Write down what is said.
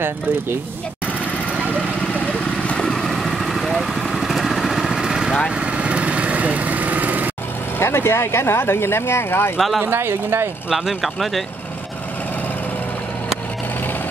Đưa cho chị. Rồi. Cái nữa chị ơi, cái nữa, đừng nhìn em nha. Rồi. Đừng nhìn đây, đừng nhìn đây. Làm thêm cặp nữa chị.